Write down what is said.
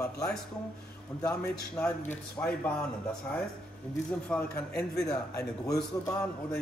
Watt Leistung und damit schneiden wir zwei Bahnen. Das heißt, in diesem Fall kann entweder eine größere Bahn oder